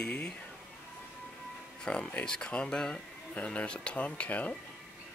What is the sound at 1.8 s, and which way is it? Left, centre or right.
Speech, centre.